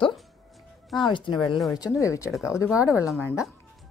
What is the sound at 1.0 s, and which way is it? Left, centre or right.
A woman's voice, centre.